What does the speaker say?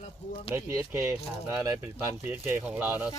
ใน PSK นะในผลิตภัณฑ์ PSK ของเราเนาะ